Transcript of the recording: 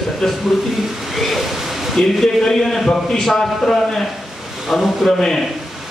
સત્યસ્મૃતિ, એ રીતે કરી અને ભક્તિશાસ્ત્ર અને અનુક્રમે.